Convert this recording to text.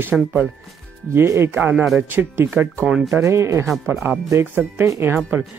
Station पर ये एक अनारक्षित टिकट काउंटर है। यहाँ पर आप देख सकते हैं, यहाँ पर।